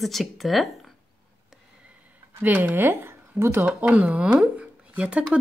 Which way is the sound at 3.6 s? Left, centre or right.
Centre.